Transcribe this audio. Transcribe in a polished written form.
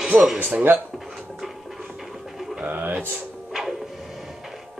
Plug this thing up. Alright.